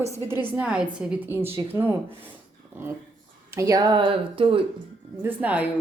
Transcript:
Ось відрізняється від інших. Ну, я то не знаю.